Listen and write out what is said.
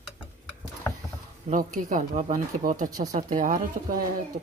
लौकी का हलवा बन के बहुत अच्छा सा तैयार हो चुका है। तो।